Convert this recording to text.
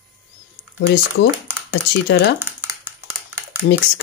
और इसको अच्छी तरह मिक्स।